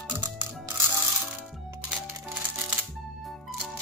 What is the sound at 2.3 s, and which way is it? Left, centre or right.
Music, right.